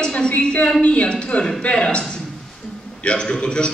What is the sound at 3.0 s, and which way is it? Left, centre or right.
Speech, left.